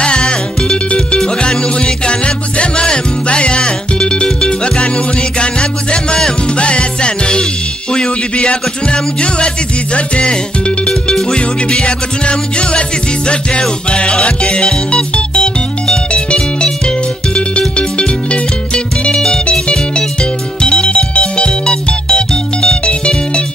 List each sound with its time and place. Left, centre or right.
0.0 s music: centre